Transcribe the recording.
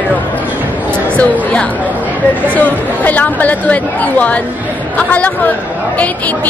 So, yeah. So, kailangan pala 21. Akala ko, kahit 18.